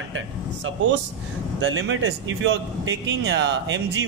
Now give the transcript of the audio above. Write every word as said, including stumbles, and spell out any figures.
Content. Suppose the limit is, if you are taking uh, M G.